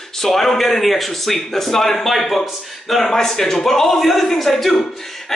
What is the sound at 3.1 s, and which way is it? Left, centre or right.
A man's voice, centre.